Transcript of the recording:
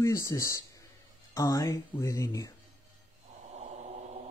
Is this I within you?